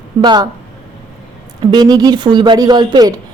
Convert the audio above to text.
বা বেনিগির ফুলবাড়ি গল্পের।